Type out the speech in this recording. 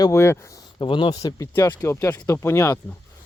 Воно все підтяжки, обтяжки, то понятно.